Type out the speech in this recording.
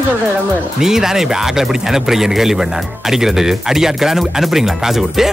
நீ தானே இப்ப ஆக்களை பிடிச்சி அனுப்புறீங்கன்னு கேள்வி பண்ணான். அடிக்கிறதுக்கு அடியாட்களை அனுப்புறீங்களா காசு கொடுத்து?